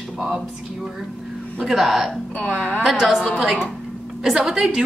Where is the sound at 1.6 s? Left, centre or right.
Centre.